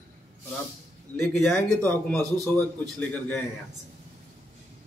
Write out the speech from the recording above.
और आप लेके जाएंगे तो आपको महसूस होगा कि कुछ लेकर गए हैं यहाँ से।